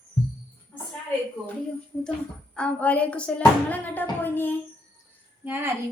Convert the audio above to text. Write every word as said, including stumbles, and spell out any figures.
അസ്സലാമലൈക്കും. അയ്യോ, മൂത്തമ്മ. ആ, വലൈക്കും സലാം. നിങ്ങളെങ്ങോട്ടാ പോയിനേ? ഞാൻ അരി.